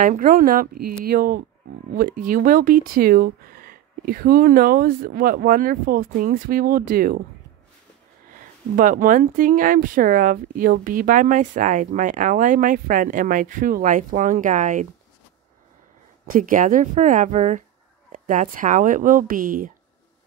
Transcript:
I'm grown up, you will be too. Who knows what wonderful things we will do. But one thing I'm sure of, you'll be by my side, my ally, my friend, and my true lifelong guide. Together forever, that's how it will be.